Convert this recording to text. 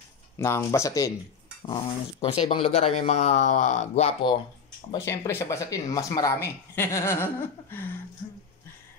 Ng Basatin. Kung sa ibang lugar ay may mga gwapo, aba siyempre sa Basatin mas marami.